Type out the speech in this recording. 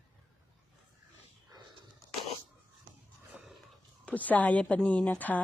พุทรายายปณีนะคะ